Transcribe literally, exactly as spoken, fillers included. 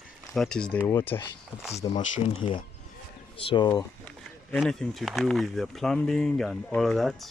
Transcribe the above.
That is the water, that is the machine here. So anything to do with the plumbing and all of that.